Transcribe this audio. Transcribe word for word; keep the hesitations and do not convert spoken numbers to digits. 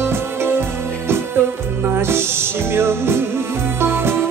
떠나시면.